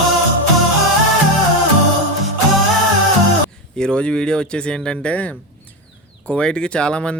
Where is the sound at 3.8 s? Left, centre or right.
Centre.